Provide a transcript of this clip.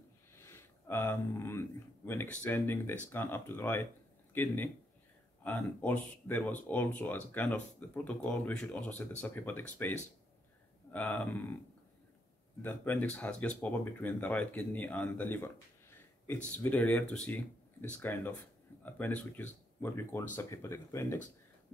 When extending the scan up to the right kidney, and also there was also, as a kind of the protocol, we should also set the subhepatic space. The appendix has just popped up between the right kidney and the liver. It's very rare to see this kind of appendix, which is what we call subhepatic appendix.